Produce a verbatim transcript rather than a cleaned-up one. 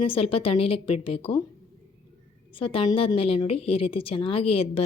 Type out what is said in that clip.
ಸ್ವಲ್ಪ ತಣಿಲಿಕ್ಕೆ ಬಿಡಬೇಕು. ಸೊ ತಣ್ಣಾದ್ಮೇಲೆ ನೋಡಿ, ಈ ರೀತಿ ಚೆನ್ನಾಗಿ ಎದ್ದು.